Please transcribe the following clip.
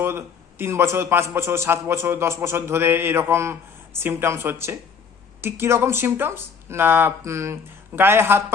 3 বছর, 5 বছর, 7 বছর, 10 বছর ধরে এরকম সিমটমস হচ্ছে। ঠিক কীরকম সিমটমস না, গায়ে হাত।